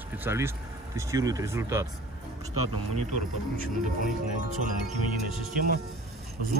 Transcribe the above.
Специалист тестирует результат. К штатному монитору подключена дополнительная навигационно-мультимедийная система.